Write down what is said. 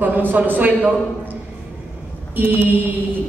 Con un solo sueldo. Y